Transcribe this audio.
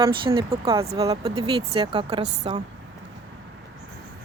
Вам ще не показувала. Подивіться, яка краса.